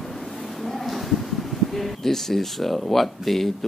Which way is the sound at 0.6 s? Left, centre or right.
Centre.